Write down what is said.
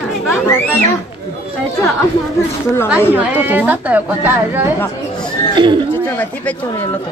Cho bà chị bé cho này là.